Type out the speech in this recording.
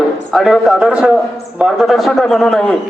आणि एक आदर्श मार्गदर्शिका म्हणूनही.